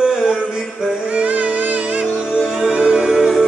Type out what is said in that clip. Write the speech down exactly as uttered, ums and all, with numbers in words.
Very best.